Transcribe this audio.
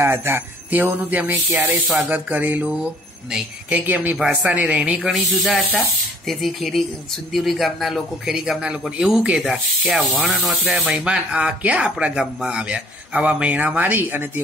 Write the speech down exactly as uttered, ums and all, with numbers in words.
હતા. તેઓનું તેમણે ક્યારેય સ્વાગત કરેલું નહીં, કેમ કે એમની ભાષાની રહેણી કરણી જુદા હતા. તેથી ખેડી સિંદુરી ગામના લોકો ખેડી ગામના લોકોને એવું કહેતા કે આ વણ નોતર્યા મહેમાન આ ક્યાં આપણા ગામમાં આવ્યા? આવા મહેણા મારી અને તે.